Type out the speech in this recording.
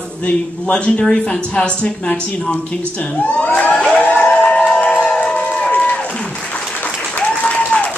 The legendary, fantastic Maxine Hong Kingston.